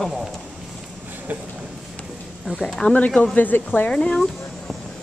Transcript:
Okay, I'm going to go visit Claire now.